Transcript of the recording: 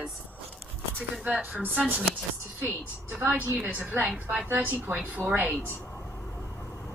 To convert from centimeters to feet, divide unit of length by 30.48.